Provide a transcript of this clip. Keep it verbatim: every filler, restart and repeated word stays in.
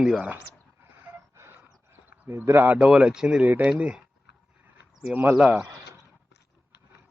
ఇవాళ నిద్ర అడ్డగోలు వచ్చింది, లేట్ అయింది. ఇక మళ్ళా.